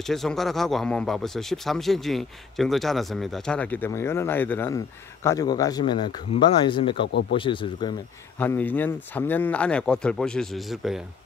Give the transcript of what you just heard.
제 손가락하고 한번 봐보세요. 13cm 정도 자랐습니다. 자랐기 때문에 이런 아이들은 가지고 가시면 금방 아니습니까? 꽃 보실 수 있을 거예요. 한 2년, 3년 안에 꽃을 보실 수 있을 거예요.